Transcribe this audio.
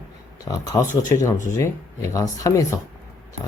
자, 가우스가 취해진 함수지. 얘가 3에서 자,